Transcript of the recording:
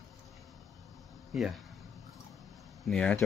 Iya. Nih ya,